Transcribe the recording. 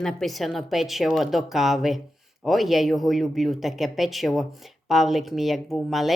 Написано печиво до кави. Ой, я його люблю, таке печиво. Павлик мій, як був маленький.